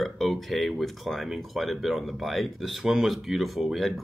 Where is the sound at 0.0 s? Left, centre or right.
Centre.